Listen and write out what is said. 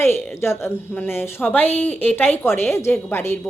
মানে সবাই এটাই করে যে বাড়ির।